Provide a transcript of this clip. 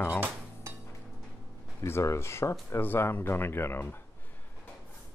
Now, these are as sharp as I'm gonna get them.